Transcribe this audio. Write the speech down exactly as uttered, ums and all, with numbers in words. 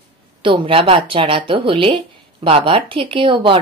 তোমরা বাচ্চারা তো হলে বাবার থেকেও বড়।